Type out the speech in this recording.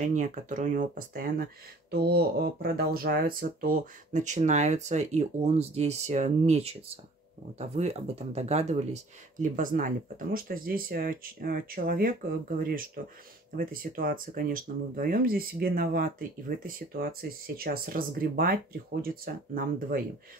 Которые у него постоянно то продолжаются, то начинаются, и он здесь мечется. Вот, а вы об этом догадывались, либо знали. Потому что здесь человек говорит, что в этой ситуации, конечно, мы вдвоем здесь виноваты, и в этой ситуации сейчас разгребать приходится нам двоим.